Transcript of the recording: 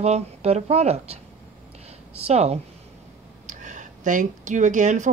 a better product. So, thank you again for